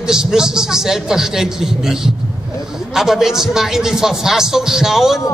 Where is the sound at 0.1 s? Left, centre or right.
Centre.